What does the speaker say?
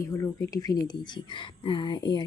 হলো ওকে টিফিনে দিয়েছি। এই আর।